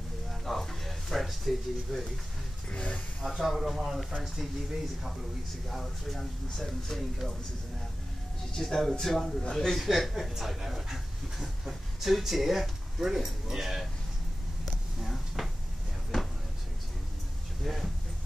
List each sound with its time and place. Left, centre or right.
0.3 s a sound: centre
2.7 s a man's voice: left
3.3 s speech: centre
5.7 s speech: centre
8.5 s speech: centre
9.4 s a man's voice: centre
9.7 s speech: centre
15.0 s a sound: centre
17.6 s speech: centre